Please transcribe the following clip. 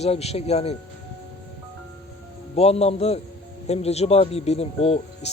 Güzel bir şey. Yani bu anlamda hem Recep abi benim o